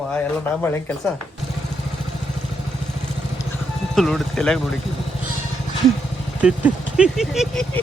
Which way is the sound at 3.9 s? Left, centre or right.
Centre.